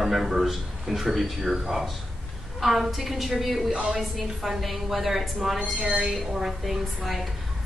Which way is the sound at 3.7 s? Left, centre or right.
Centre.